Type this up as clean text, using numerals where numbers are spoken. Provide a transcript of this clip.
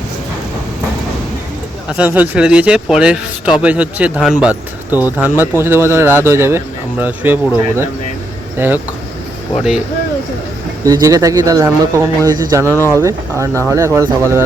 আসানসোল ছেড়ে দিয়েছে, পরের স্টপেজ হচ্ছে ধানবাদ। তো ধানবাদ পৌঁছাতে পৌঁছাতে রাত হয়ে যাবে, আমরা শুয়ে পড়বো বোধহয়। যাই হোক, পরে যদি জেগে থাকি তাহলে ধানবাদ কখন পৌঁছেছি জানানো হবে, আর না হলে একবারে সকালবেলা।